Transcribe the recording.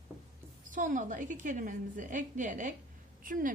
Sonuna da iki kelimemizi ekleyerek cümle.